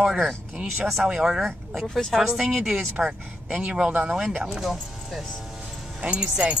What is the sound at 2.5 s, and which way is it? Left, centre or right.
Speech, centre.